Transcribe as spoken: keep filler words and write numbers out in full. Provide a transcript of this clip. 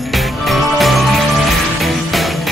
(no speech)